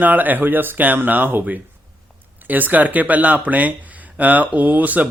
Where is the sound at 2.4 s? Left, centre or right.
Right.